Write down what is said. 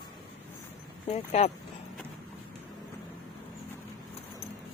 เดี๋ยวกลับ